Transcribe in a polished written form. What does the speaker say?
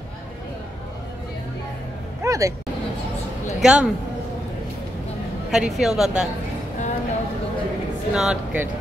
Where are they? Gum. How do you feel about that? Not good.